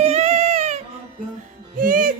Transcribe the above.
He.